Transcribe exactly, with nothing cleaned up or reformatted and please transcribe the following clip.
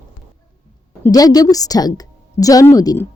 Der Geburtstag, জন্মদিন।